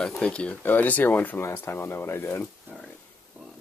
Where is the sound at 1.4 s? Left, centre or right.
Left.